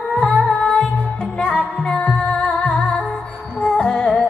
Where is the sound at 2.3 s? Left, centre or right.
Left.